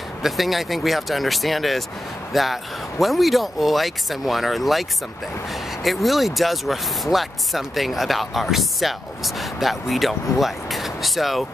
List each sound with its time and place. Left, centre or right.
0.2 s speech: centre